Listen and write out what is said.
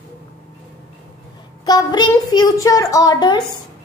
Covering future orders.